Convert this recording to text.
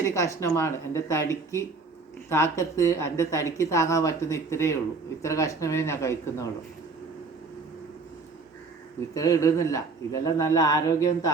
ഒരു കഷ്ണമാണ് എന്റെ തടിക്ക് താക്കത്ത്, എന്റെ തടിക്ക് താങ്ങാൻ പറ്റുന്ന ഇത്രയേ ഉള്ളൂ. ഇത്ര കഷ്ണമേ ഞാൻ കഴിക്കുന്നുള്ളൂ. ഇത്ര ഇടുന്നില്ല. ഇതെല്ലാം നല്ല ആരോഗ്യം.